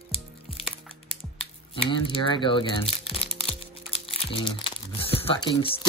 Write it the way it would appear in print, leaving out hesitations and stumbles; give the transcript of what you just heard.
And here I go again. Being fucking stupid.